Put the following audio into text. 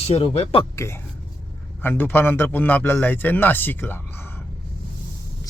100 रुपये पक्के. आणि दुपारनंतर पुन्हा आपल्याला जायचं आहे नाशिकला.